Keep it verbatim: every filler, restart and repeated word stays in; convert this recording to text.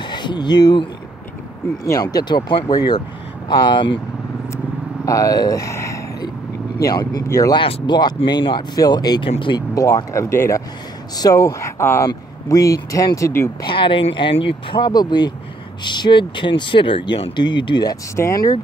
You, you know, get to a point where you're, um, uh, you know, your last block may not fill a complete block of data. So um, we tend to do padding, and you probably should consider, you know, do you do that standard?